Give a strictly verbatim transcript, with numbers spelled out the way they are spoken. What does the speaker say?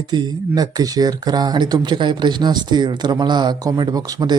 ती नक्की शेअर करा आणि तुमचे काही प्रश्न असतील तर मला कॉमेंट बॉक्समध्ये.